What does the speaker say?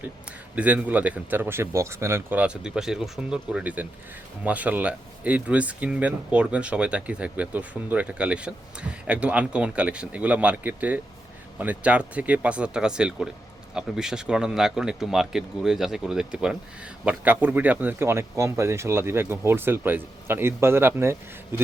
ডিজাইনগুলো দেখেন, চারপাশে বক্স প্যানেল করা আছে, দুই পাশে এরকম সুন্দর করে ডিজাইন। মাশাল্লাহ, এই ড্রেস কিনবেন, পরবেন, সবাই তাকিয়ে থাকবে। এত সুন্দর একটা কালেকশন, একদম আনকমন কালেকশন। এগুলা মার্কেটে মানে 4 থেকে 5 হাজার টাকা সেল করে। আপনি বিশ্বাস করেন না করেন, একটু মার্কেট ঘুরে যাচাই করে দেখতে পারেন। বাট কাপড় বিডি আপনাদেরকে অনেক কম প্রাইসে ইনশাল্লাহ দিবে, একদম হোলসেল প্রাইসে। কারণ ঈদ বাজারে আপনি যদি